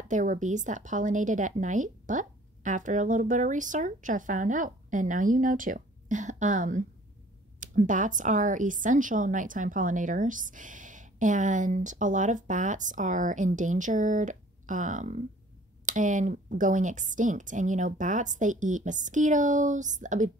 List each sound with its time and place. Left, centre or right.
0.1 s a woman's voice: right